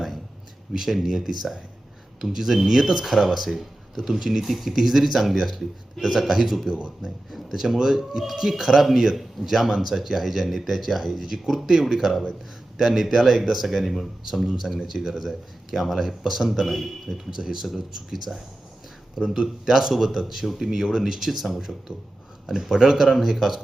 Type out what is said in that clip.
नाही, विषय नियतीचा आहे. तुमची जर नियतच खराब असेल तर तुमची नीती कितीही जरी चांगली असली तर त्याचा काहीच उपयोग होत नाही. त्याच्यामुळं इतकी खराब नियत ज्या माणसाची आहे, ज्या नेत्याची आहे, ज्याची कृत्य एवढी खराब आहेत, त्या नेत्याला एकदा सगळ्यांनी मिळून समजून सांगण्याची गरज आहे की आम्हाला हे पसंत नाही आणि तुमचं हे सगळं चुकीचं आहे. परंतु त्यासोबतच शेवटी मी एवढं निश्चित सांगू शकतो आणि पडळकरांना हे खास.